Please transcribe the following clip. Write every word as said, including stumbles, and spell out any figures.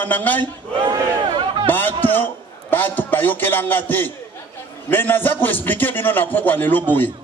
Na ngai bato bato bayokelanga te, mais naza koexpliquer bino na pokwa lelo boye.